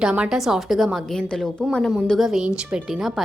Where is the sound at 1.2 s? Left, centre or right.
Centre.